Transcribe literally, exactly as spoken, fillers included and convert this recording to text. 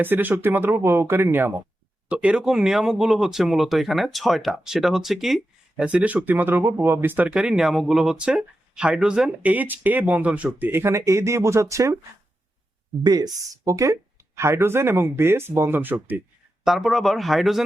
অ্যাসিডের শক্তিমাত্রার উপর প্রভাবকারী নিয়ামক। তো এরকম নিয়ামকগুলো হচ্ছে মূলত এখানে ছয়টা। সেটা হচ্ছে কি, অ্যাসিডের শক্তিমাত্রার উপর প্রভাব বিস্তারকারী নিয়ামকগুলো হচ্ছে hydrogen H A বন্ধন শক্তি, এখানে এ দিয়ে বোঝাচ্ছে বেস, ওকে, হাইড্রোজেন এবং বেস বন্ধন শক্তি। তারপর আবার হাইড্রোজেন।